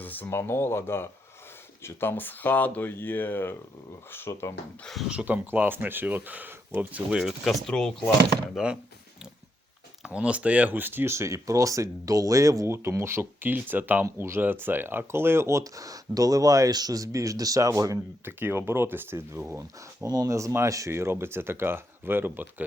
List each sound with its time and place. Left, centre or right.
0.0 s a sound: left
0.3 s speech: left
5.2 s speech: right
7.1 s speech: centre
7.7 s speech: centre
8.5 s speech: centre
10.0 s speech: centre
14.0 s speech: right
17.9 s speech: right
20.1 s speech: right
20.3 s speech: right